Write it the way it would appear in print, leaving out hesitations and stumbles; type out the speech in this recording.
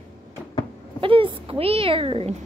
But it's square.